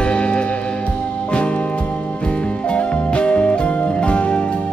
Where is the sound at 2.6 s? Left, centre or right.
Left.